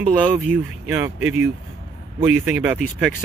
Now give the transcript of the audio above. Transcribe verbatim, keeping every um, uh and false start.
Below if you, you know, if you, what do you think about these picks?